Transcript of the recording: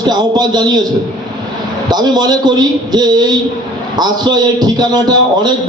আহ্বান জানিয়েছে। তা আমি মনে করি যে এই আশ্রয়, এই ঠিকানাটা অনেক।